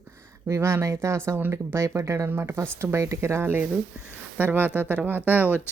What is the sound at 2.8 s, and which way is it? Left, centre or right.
Speech, right.